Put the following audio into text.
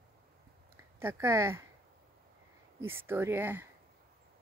Такая история.